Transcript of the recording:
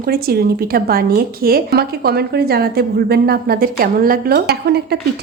করে চিরুনি পিঠা বানিয়ে খেয়ে আমাকে কমেন্ট করে জানাতে ভুলবেন না আপনাদের কেমন লাগলো। এখন একটা পিঠা।